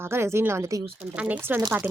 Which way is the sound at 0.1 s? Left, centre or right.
Right.